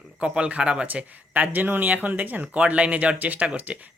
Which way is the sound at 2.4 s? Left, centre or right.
Right.